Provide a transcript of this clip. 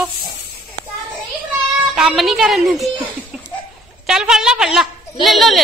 کم نہیں کرن دیندی۔ چل پھڑ لے، پھڑ لے، لے لو۔